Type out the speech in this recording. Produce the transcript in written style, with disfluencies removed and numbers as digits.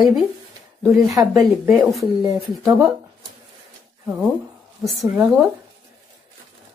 حبايبي دول الحبة اللي اتباقوا في الطبق اهو. بصوا الرغوه.